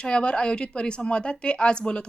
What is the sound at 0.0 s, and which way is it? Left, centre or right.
A woman's voice, centre.